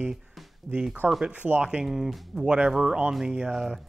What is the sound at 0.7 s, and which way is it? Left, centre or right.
Speech, right.